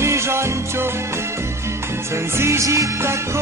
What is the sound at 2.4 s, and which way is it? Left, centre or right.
Music, right.